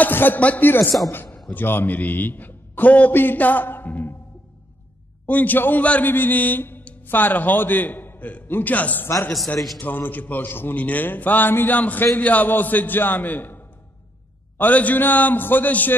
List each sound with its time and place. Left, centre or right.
0.0 s a sound: left
0.4 s a man's voice: left
5.2 s a man's voice: left
14.6 s a man's voice: left